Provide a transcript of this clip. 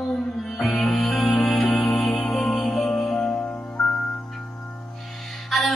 လေ။ အားလုံး။